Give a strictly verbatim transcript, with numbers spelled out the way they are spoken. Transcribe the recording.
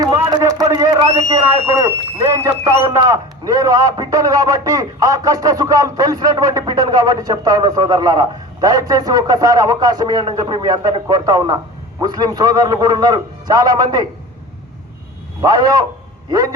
మాట చెప్పడు ఏ రాజకీయ నాయకుడు. నేను చెప్తా ఉన్నా, నేను ఆ బిడ్డను కాబట్టి, ఆ కష్ట సుఖాలు తెలిసినటువంటి బిడ్డను కాబట్టి చెప్తా ఉన్నా సోదరులారా, దయచేసి ఒక్కసారి అవకాశం ఇవ్వండి అని చెప్పి మీ అందరినీ కోరుతా ఉన్నా. ముస్లిం సోదరులు కూడా ఉన్నారు చాలా మంది. భాయో ఏం.